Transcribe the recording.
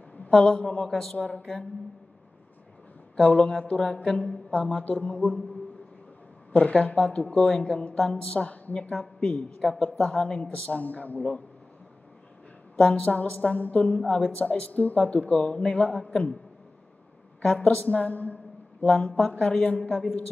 Allah Rama kasuwargan, kawula ngaturaken pamatur nuwun berkah paduka ingkang tansah nyekapi kabetahaning gesang kawula. Tansah lestantun awit saestu paduka nelakaken katresnan lan pakaryan kawilujeng.